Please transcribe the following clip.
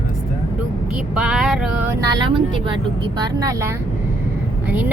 डुग्गी पार नाला म्हणते बा, डुग्गी पार नाला. आणि.